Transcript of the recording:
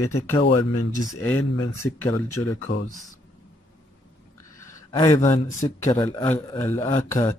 يتكون من جزئين من سكر الجلوكوز. أيضا سكر.